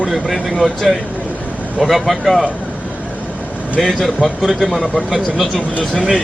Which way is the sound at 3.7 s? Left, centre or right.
Centre.